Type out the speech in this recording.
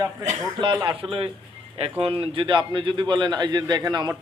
আপনি ঠোঁট লাল আসলে এখন যদি আপনি যদি বলেন, এই যে দেখেন আমার।